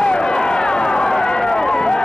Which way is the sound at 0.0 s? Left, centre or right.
Left.